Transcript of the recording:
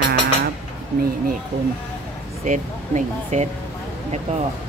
ครับนี่คุณ เซตหนึ่งเซต แล้วก็